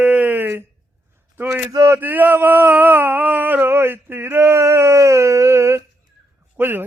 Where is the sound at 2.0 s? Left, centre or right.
Right.